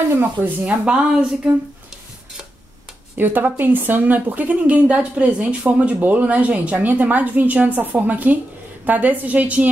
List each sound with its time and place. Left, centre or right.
0.7 s a woman's voice: centre
3.2 s a woman's voice: right